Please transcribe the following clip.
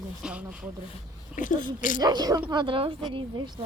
Ще одна подруга. Я теж пиздяча подруга в селі зайшла.